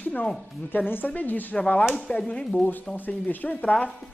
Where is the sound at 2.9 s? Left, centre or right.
Left.